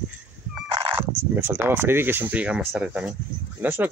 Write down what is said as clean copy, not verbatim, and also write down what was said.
Me faltaba Freddy, que siempre llega más tarde también. No sé lo